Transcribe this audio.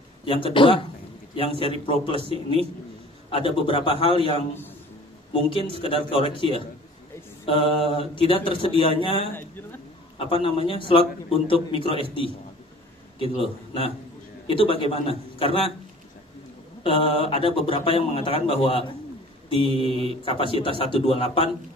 Yang kedua, yang seri Pro Plus ini ada beberapa hal yang mungkin sekedar koreksi ya. Tidak tersedianya apa namanya slot untuk micro SD gitu loh. Nah, itu bagaimana? Karena ada beberapa yang mengatakan bahwa di kapasitas 128.